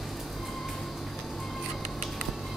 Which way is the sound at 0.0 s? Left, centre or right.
Centre.